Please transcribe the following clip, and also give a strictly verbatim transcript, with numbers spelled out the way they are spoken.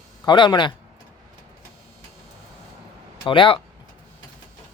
เขาแล้วมาเนี่ย เขาแล้ว